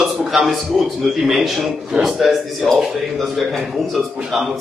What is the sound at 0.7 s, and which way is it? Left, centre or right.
Speech, centre.